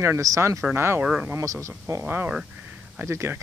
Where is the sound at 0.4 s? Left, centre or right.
Right.